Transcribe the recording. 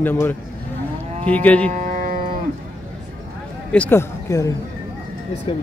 Number है। ठीक है जी। इसका क्या रेट? इसका भी।